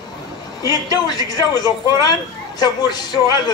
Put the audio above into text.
Yedda uzegzaw d uquran, tamurt tuɣal.